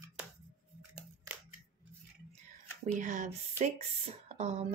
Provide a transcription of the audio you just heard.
We have 6.